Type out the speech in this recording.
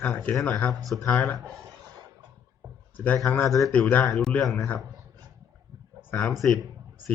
เขียนให้หน่อยครับ สุดท้ายละ จะได้ครั้งหน้าจะได้ติวได้รู้เรื่องนะครับ 30